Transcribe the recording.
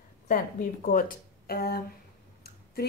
Then we've got 3